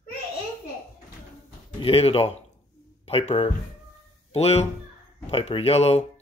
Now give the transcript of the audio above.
Where is it? You ate it all. Piper blue, Piper yellow.